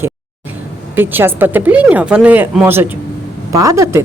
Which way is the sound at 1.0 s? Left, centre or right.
Centre.